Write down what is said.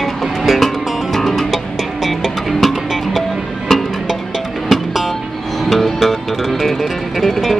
(no speech)